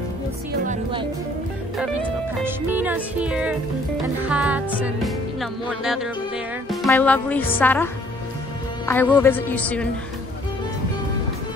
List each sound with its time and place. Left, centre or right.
0.5 s music: right
1.8 s music: centre
6.7 s speech: centre